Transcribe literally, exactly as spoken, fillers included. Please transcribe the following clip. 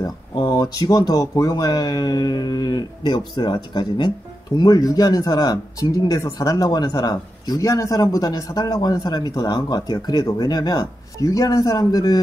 어, 직원 더 고용할 데 없어요, 아직까지는. 동물 유기하는 사람, 징징대서 사달라고 하는 사람, 유기하는 사람보다는 사달라고 하는 사람이 더 나은 것 같아요. 그래도 왜냐면 유기하는 사람들은